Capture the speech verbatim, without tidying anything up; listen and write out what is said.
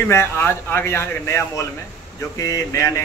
मैं आज आ गया हूँ एक नया मॉल में, जो कि नया नया।